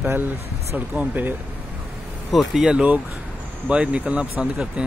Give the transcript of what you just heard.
पहल सड़कों पे होती है, लोग बाहर निकलना पसंद करते हैं।